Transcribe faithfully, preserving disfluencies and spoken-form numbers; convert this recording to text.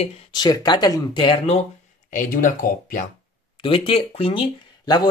Cercate all'interno eh, di una coppia. Dovete quindi lavorare.